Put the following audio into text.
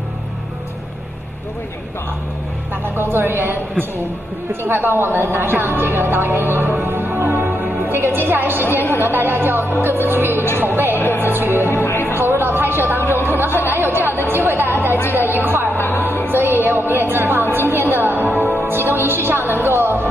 麻烦工作人员，请尽快帮我们拿上这个导演椅。这个接下来时间可能大家就要各自去筹备，各自去投入到拍摄当中，可能很难有这样的机会大家再聚在一块儿了。所以我们也希望今天的启动仪式上能够。